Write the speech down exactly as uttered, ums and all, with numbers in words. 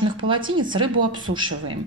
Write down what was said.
Полотенец рыбу обсушиваем.